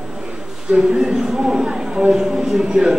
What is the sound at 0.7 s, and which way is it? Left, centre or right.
Speech, centre.